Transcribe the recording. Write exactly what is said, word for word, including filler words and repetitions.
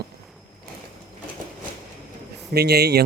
แม่ใหญ่อิหยัง